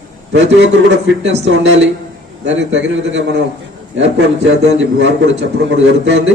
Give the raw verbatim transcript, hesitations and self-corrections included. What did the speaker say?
ప్రతి ఒక్కరు కూడా ఫిట్నెస్ తో ఉండాలి. దానికి తగిన విధంగా మనం ఏర్పాట్లు చేద్దామని చెప్పి వారు కూడా చెప్పడం కూడా జరుగుతోంది.